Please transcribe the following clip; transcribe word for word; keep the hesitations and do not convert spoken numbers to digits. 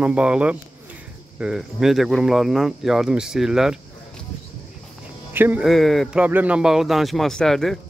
Bağlı e, media qurumlarından yardım istəyirlər. Kim e, problemlə bağlı danışmaq istərdi?